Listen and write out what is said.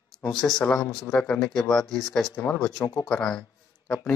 उनसे सलाह मशवरा करने के बाद ही इसका इस्तेमाल बच्चों को कराएं। अपनी।